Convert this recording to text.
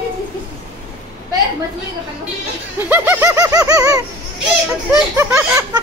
मजबूरी।